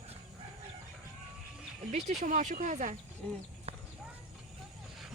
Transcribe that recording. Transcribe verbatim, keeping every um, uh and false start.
বৃষ্টির সময় অসুখ হয়ে যায়। হুম।